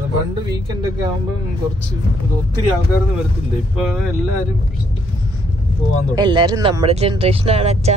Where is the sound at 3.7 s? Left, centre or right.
Centre.